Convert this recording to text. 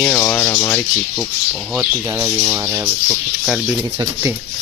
और हमारी चीकू बहुत ही ज़्यादा बीमार है, अब उसको कुछ कर भी नहीं सकते।